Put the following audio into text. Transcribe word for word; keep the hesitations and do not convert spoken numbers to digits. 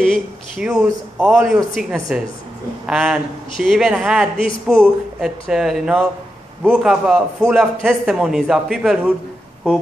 Cures all your sicknesses. And she even had this book, at, uh, you know, book of uh, full of testimonies of people who who.